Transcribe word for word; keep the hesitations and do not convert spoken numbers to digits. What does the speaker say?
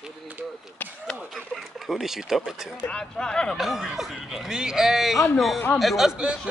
Who did you throw it to? I try. What kind of movie is this? Me, A. I know I'm doing.